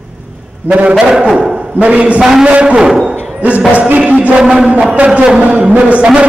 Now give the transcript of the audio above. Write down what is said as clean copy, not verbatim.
मेरे वर्ग को, मेरी इंसानियत को, इस बस्ती की जो मैं अब तक जो मेरे समझ।